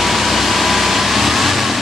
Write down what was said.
(no speech)